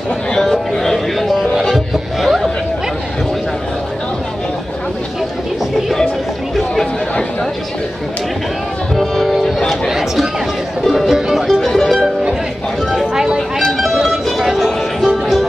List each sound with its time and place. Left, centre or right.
0.4 s music: centre
6.5 s chatter: centre
8.9 s music: centre
9.4 s music: centre
9.8 s chatter: centre
10.8 s music: centre
13.0 s music: centre